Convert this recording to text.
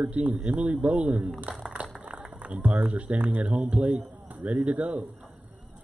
13, Emily Boland. Umpires are standing at home plate, ready to go.